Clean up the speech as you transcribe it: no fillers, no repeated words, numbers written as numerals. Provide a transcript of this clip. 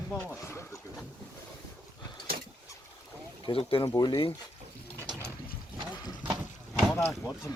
계속되는 boiling.